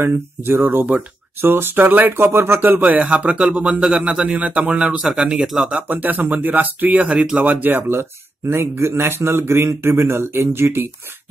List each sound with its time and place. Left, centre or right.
0.0 s speech: right
0.7 s speech: right
1.4 s speech: right
2.3 s speech: right
5.9 s speech: right
7.9 s speech: right